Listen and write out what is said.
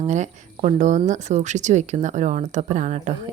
അങ്ങനെ കൊണ്ടുവന്ന് സൂക്ഷിച്ചു വെക്കുന്ന ഒരു ഓണത്തപ്പനാണ് കേട്ടോ.